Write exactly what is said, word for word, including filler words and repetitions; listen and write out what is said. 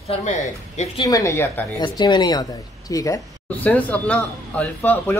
Sir मैं XT में नहीं आता। एस टी में नहीं आता है, ठीक है। तो सिंस अपना अल्फा अपोलो।